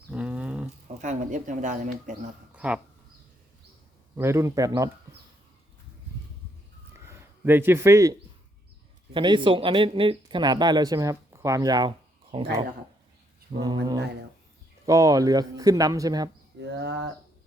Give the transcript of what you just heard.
อืม ของข้างมัน F ธรรมดาแต่มัน8น็อต ครับ วัยรุ่น8น็อตเด็กชิฟฟี่คันนี้สูงอันนี้นี่ขนาดได้แล้วใช่ไหมครับ ความยาวของเขา ได้แล้วครับช่วงมันได้แล้ว ก็เหลือขึ้นน้ำใช่ไหมครับ เหลือ